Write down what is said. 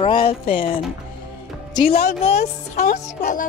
Breath and do you love this? How much you love